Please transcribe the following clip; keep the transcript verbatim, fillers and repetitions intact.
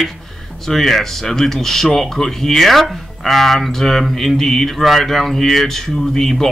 So yes, a little shortcut here, and um, indeed, right down here to the bottom.